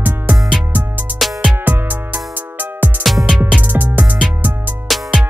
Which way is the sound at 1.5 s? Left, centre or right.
Right.